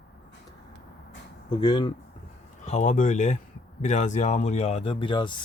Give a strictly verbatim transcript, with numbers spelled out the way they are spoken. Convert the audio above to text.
Bugün hava böyle. Biraz yağmur yağdı, biraz.